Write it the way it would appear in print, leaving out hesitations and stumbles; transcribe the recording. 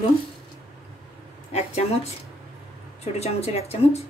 1 চামচ, ছোটো চামচের 1 চামচ।